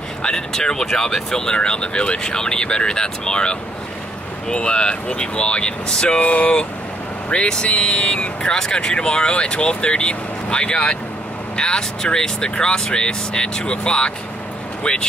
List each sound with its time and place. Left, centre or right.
0.2 s speech: centre
6.2 s speech: left
7.2 s speech: centre